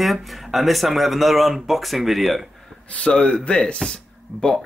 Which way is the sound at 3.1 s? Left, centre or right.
Left.